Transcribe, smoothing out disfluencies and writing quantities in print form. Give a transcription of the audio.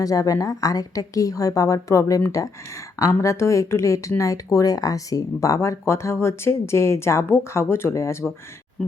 যাবে না। আরেকটা কী হয় বাবার প্রবলেমটা, আমরা তো একটু লেট নাইট করে আসি, বাবার কথা হচ্ছে যে যাব, খাবো, চলে আসবো।